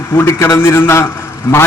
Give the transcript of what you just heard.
കൂടിക്കിടന്നിരുന്ന.